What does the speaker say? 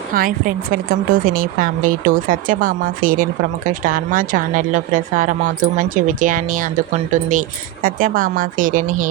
Hi friends, welcome to Cine Family 2. Satyabhama serial ప్రముఖ star మా ఛానల్లో ప్రసారమవుతూ మంచి విజయాన్ని అందుకుంటుంది. సత్యభామ సీరియల్.